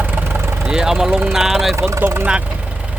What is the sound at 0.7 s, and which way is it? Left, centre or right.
Speech, centre.